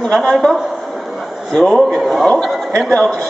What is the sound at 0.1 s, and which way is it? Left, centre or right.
Speech, centre.